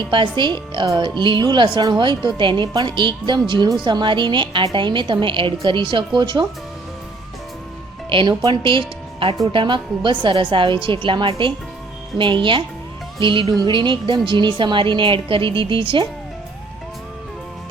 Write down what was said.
પાસે લીલું લસણ હોય તો તેને પણ એકદમ ઝીણું સમારીને આ ટાઈમે તમે એડ કરી શકો છો. એનો પણ ટેસ્ટ આ ટોટામાં ખૂબ જ સરસ આવે છે, એટલા માટે મેં અહીંયા લીલી ડુંગળીને એકદમ ઝીણી સમારીને એડ કરી દીધી છે.